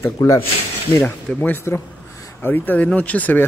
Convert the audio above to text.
Espectacular. Mira, te muestro. Ahorita de noche se ve.